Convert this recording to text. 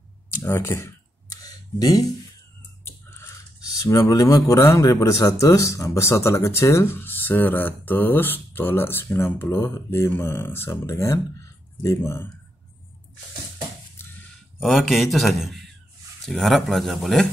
Okey. D, 95 kurang daripada 100, besar tolak kecil, 100 tolak 95 sama dengan 5. Okey, itu saja. Cikgu harap pelajar boleh.